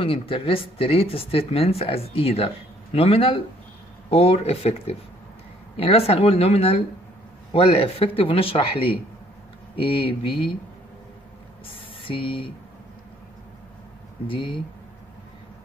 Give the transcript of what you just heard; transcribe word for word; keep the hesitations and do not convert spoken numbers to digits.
Interest rate statements as either nominal or effective. يعني بس هنقول nominal ولا effective ونشرح ليه. A B C D.